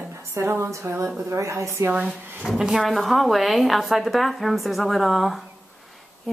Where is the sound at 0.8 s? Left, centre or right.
Right.